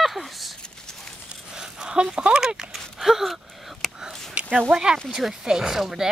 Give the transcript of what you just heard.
Yes! Come on. Now what happened to his face over there?